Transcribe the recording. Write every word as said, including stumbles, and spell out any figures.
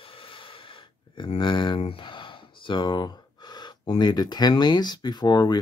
And then, so we'll need to tin these before we